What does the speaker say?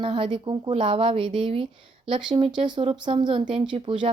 हळदी कुंकू लावावे. देवी लक्ष्मीचे स्वरूप समजून त्यांची पूजा.